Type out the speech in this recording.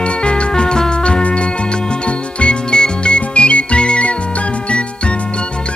(no speech)